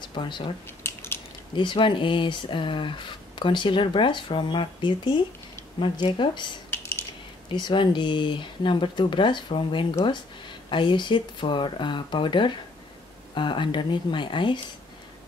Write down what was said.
Sponsored. This one is a concealer brush from Marc Beauty, Marc Jacobs. This one the number 2 brush from Wengos. I use it for powder underneath my eyes.